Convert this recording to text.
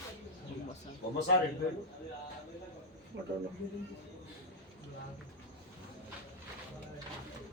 బొమ్మ సార్ ఏం పేరు?